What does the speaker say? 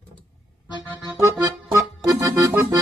(no speech)